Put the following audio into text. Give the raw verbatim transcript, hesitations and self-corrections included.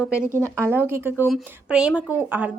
పెరిగిన అలౌకికకు ప్రేమకు అర్థం.